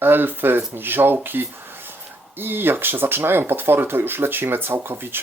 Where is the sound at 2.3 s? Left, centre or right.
Right.